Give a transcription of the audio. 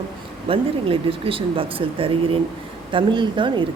மந்திரங்களை டிஸ்கிரிப்ஷன் பாக்ஸில் தருகிறேன். தமிழில் தான்.